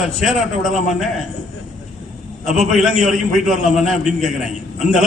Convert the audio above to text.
சேராட்டை விடலாமாண்ணே, அப்பப்போ இலங்கை வரைக்கும் போயிட்டு வரலாமாண்ணே அப்படின்னு கேட்குறாங்க. அந்த.